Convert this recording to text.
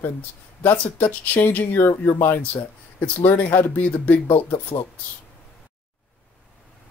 That's changing your mindset. It's learning how to be the big boat that floats.